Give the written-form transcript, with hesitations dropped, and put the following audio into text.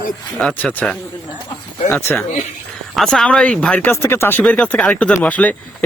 আচ্ছা আচ্ছা আচ্ছা আচ্ছা, আমরা এই ভাইয়ের কাছ থেকে, চাষি ভাইয়ের কাছ থেকে আরেকটু জানবো আসলে।